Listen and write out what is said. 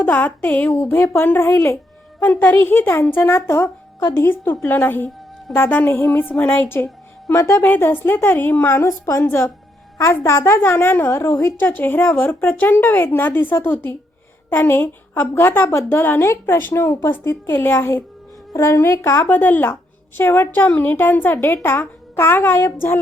विरोधात ते उभे पण राहिले, पण तरीही त्यांचं नातं कधीच तुटलं नाही. दादा नेहमीच म्हणायचे, मतभेद असले तरी माणूस पण जप. आज दादा जाण्यानं रोहितच्या चेहऱ्यावर प्रचंड वेदना दिसत होती. त्याने अपघाताबद्दल अनेक प्रश्न उपस्थित केले आहेत. रनवे का बदलला? शेवटच्या मिनिटांचा डेटा का गायब झाला?